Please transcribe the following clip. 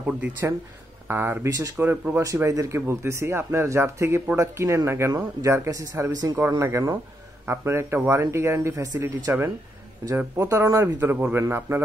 Support দিচ্ছেন। আর বিশেষ করে প্রবাসী ভাইদেরকে বলতেছি, আপনারা যার থেকে প্রোডাক্ট কিনেন না কেন, যার কাছে সার্ভিসিং করেন না কেন, আপনারা একটা warranty guarantee facility চাবেন, যে প্রতারণার ভিতরে পড়বেন না। আপনারা।